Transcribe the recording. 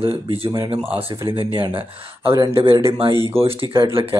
ബിജു മേനോനും ആസിഫ് അലിയും തന്നെയാണ്. അവർ രണ്ടുപേരുടെയും ആ ഈഗോയിസ്റ്റിക് ആയിട്ടുള്ള.